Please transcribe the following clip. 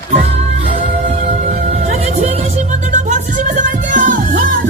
저기 뒤에 계신 분들도 박수 치면서 갈게요.